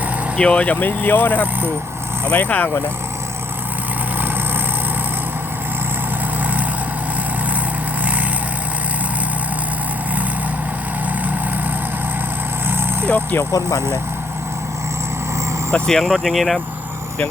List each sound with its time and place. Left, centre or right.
0.3 s speech: centre
6.4 s vehicle: right
12.6 s vehicle: right
13.1 s speech: centre
13.5 s speech: left
15.7 s speech: centre